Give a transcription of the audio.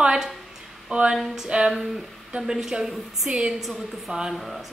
Und dann bin ich, glaube ich, um 10 zurückgefahren oder so.